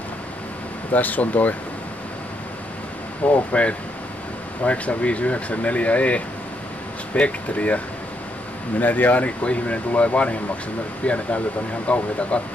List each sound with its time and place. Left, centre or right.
0.9 s speech: left
3.2 s speech: left
4.6 s speech: left